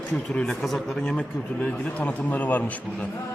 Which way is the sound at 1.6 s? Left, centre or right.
Centre.